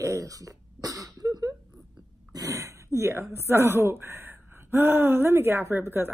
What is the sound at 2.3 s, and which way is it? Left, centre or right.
Speech, right.